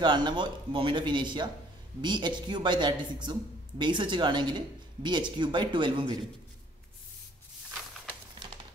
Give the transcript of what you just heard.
കാണുമ്പോൾ moment of inertia B h cube by 36ഉം base വെച്ച് കാണുമെങ്കിൽ B H cube by 12ഉം വരും.